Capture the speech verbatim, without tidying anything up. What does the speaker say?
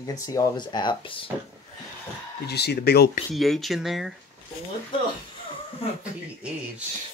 You can see all of his apps. Did you see the big old P H in there? What the? P H?